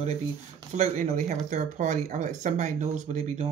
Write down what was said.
They be flirting or they have a third party. I was like, somebody knows what they be doing.